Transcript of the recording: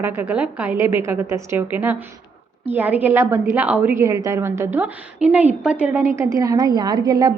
ಮಾಡೋಕ್ಕಾಗಲ್ಲ, ಕಾಯಲೇಬೇಕಾಗುತ್ತೆ ಅಷ್ಟೇ, ಓಕೆನಾ? ಯಾರಿಗೆಲ್ಲ ಬಂದಿಲ್ಲ ಅವರಿಗೆ ಹೇಳ್ತಾ ಇರುವಂಥದ್ದು. ಇನ್ನು 22ನೇ ಕಂತಿನ ಹಣ ಯಾರಿಗೆಲ್ಲ